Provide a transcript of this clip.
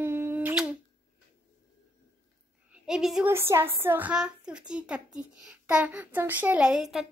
Et bisous aussi à Sora, tout petit, ta petite, ton chien, ta.